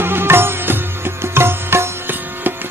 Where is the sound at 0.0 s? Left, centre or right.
Right.